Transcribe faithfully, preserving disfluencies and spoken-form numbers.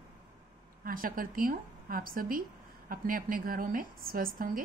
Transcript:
आशा करती हूँ आप सभी अपने अपने घरों में स्वस्थ होंगे।